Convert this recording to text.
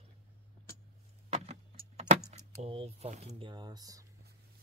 Old fucking gas.